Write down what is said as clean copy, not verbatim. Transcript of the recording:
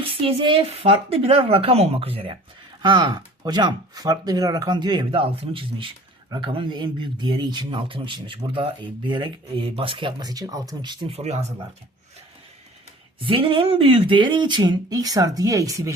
X, Y, Z farklı birer rakam olmak üzere. Ha hocam, farklı birer rakam diyor ya, bir de altını çizmiş. Rakamın ve en büyük değeri için altını çizmiş. Burada bilerek baskı yapması için altını çizdiğim soruyu hazırlarken. Z'nin en büyük değeri için x artı y eksi 5.